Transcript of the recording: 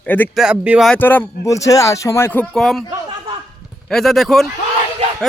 এদিকটা বিবাহিতরা বলছে আর সময় খুব কম। এই যে দেখুন।